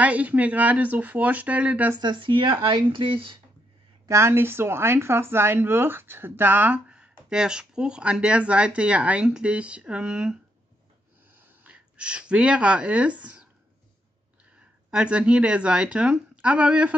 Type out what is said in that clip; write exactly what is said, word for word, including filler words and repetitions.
Ich mir gerade so vorstelle, dass das hier eigentlich gar nicht so einfach sein wird, da der Spruch an der Seite ja eigentlich ähm, schwerer ist als an hier der Seite. Aber wir